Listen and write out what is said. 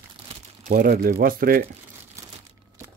Părerile voastre.